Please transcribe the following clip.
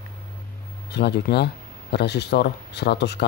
Selanjutnya resistor 100K.